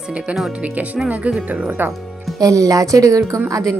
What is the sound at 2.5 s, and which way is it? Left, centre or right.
Speech, right.